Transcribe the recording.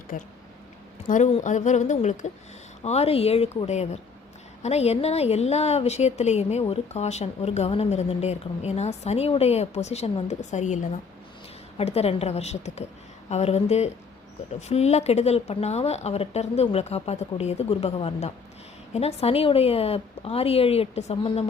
இருக்கார். அவர் வந்து உங்களுக்கு 6, 7க்கு உடையவர். ஆனால் என்னென்னா எல்லா விஷயத்துலேயுமே ஒரு காஷன், ஒரு கவனம் இருந்துகிட்டே இருக்கணும். ஏன்னா சனியுடைய பொசிஷன் வந்து சரியில்லை தான். அடுத்த 2.5 வருஷத்துக்கு அவர் வந்து ஃபுல்லாக கெடுதல் பண்ணாமல் அவர்கிட்ட இருந்து உங்களை காப்பாற்றக்கூடியது குரு பகவான் தான். ஏன்னா சனியுடைய 6, 7, 8 சம்மந்தமாக.